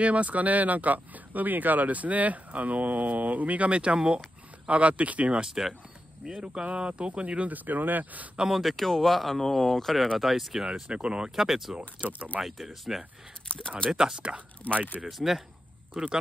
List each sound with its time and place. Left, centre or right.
0.0 s speech: right
5.4 s speech: centre; by 7.5 s right
7.5 s speech: right
8.5 s speech: centre
10.7 s speech: right
11.4 s speech: centre
12.0 s speech: right
12.5 s speech: centre
13.5 s speech: left
13.9 s speech: right
15.0 s speech: centre